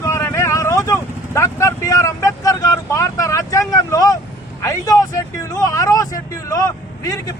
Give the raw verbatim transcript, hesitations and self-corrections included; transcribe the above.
ద్వారానే ఆ రోజు డాక్టర్ బిఆర్ అంబేద్కర్ గారు భారత రాజ్యాంగంలో ఐదో షెడ్యూలు, ఆరో షెడ్యూల్లో వీరికి.